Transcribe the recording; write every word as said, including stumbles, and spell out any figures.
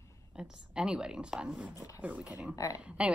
It's any wedding's fun. Who are we kidding? All right. Anyway.